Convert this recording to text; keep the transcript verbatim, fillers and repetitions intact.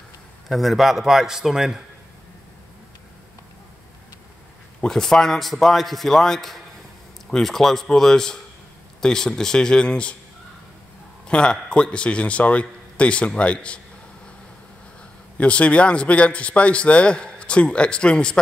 Everything about the bike stunning. We can finance the bike if you like. We use Close Brothers, decent decisions, quick decisions, sorry, decent rates. You'll see behind there's a big empty space there, two extremely special.